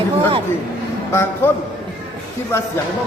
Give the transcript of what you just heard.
จริงบางคนคิดว่าเสียงบ่